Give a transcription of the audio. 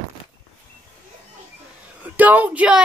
Don't judge.